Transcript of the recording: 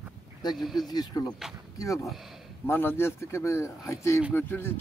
একজনকে জিজ্ঞেস করলাম, কী ব্যাপার মান্না দে আজকে কেবে হাইতে চলে?